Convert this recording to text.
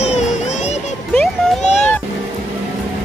Be, mama.